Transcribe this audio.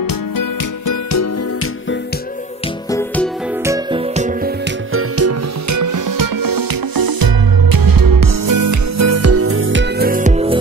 (no speech)